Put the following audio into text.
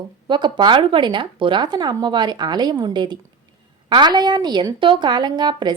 ఒక పాడుబడిన పురాతన అమ్మవారి ఆలయం ఉండేది. ఆలయాన్ని ఎంతో కాలంగా